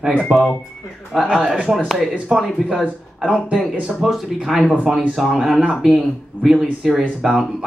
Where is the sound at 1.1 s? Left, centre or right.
Centre.